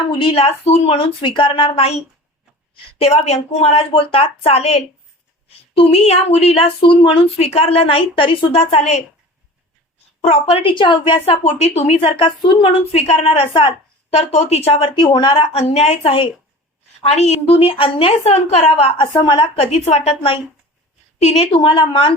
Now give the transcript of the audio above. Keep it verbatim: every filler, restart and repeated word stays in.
मुलीला सून म्हणून स्वीकारणार नाही. तेव्हा व्यंकू महाराज बोलतात, चालेल, तुम्ही या मुलीला सून म्हणून स्वीकारलं नाही तरी सुद्धा चालेल. प्रॉपर्टीच्या हव्यासापोटी तुम्ही जर का सून म्हणून स्वीकारणार असाल तर तो तिच्यावरती होणारा अन्यायच आहे आणि इंदूने अन्याय सहन करावा असं मला कधीच वाटत नाही. तिने तुम्हाला मान.